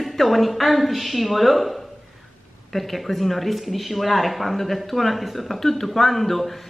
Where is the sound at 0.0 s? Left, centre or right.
Centre.